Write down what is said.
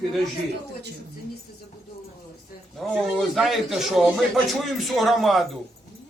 Підожди. Проти, щоб це місце забудовувалося. Ну, ви знаєте що, ми почуємо всю громаду.